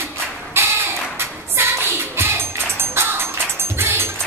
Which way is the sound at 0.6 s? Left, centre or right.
Right.